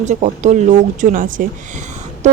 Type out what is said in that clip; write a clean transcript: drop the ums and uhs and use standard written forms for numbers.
যে কত লোকজন আছে। তো।